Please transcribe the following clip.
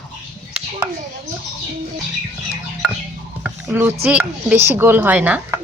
লুচি বেশি গোল হয় না।